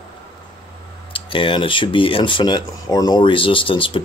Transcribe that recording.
And it should be infinite or no resistance.